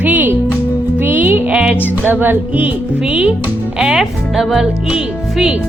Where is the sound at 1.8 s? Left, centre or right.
Right.